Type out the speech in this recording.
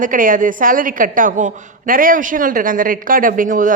கிடையாது, salary cut ஆகும், நிறைய விஷயங்கள் இருக்குது அந்த ரெட் கார்டு அப்படிங்கும்போது.